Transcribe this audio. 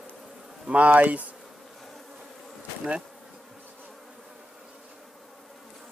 Mas, né?